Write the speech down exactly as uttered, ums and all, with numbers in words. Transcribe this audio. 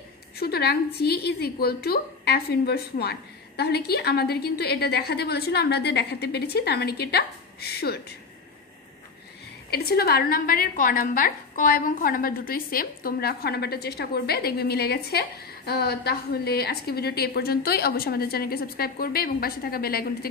সুতরাং G is equal to F inverse one. তাহলে কি আমাদের কিন্তু এটা দেখাতে বলেছিল, আমরা দেখাতে পেরেছি, তার মানে কি এটা শোড। এটা ছিল বারো নাম্বারের ক নাম্বার। ক এবং খ নাম্বার দুটোই সেম, তোমরা খ নাম্বারটা চেষ্টা করবে, দেখবে মিলে গেছে। তাহলে আজকে ভিডিওটি এ পর্যন্তই। অবশ্যই আমাদের চ্যানেলকে সাবস্ক্রাইব করবে এবং পাশে থাকা বেল আইকনটিতে।